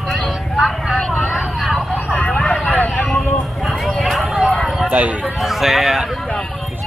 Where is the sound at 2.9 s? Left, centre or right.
Centre.